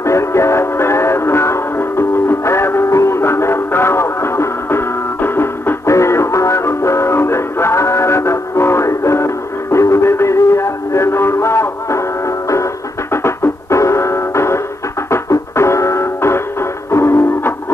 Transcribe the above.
Saber que é eterna é fundamental. Ter uma noção bem clara das coisas, isso deveria ser normal.